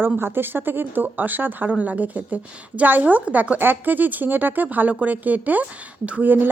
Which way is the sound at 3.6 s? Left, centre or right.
Right.